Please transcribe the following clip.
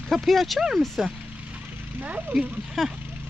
Kapıyı açar mısın? Ben mi? Heh.